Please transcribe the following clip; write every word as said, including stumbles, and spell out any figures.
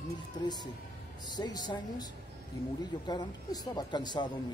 mil trece, seis años, y Murillo Karam estaba cansado.